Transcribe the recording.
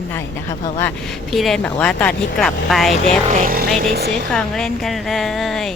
หน่อยนะคะ เพราะว่าพี่เลนบอกว่าตอนที่กลับไปเดฟเล็กไม่ได้ซื้อของเล่นกันเลย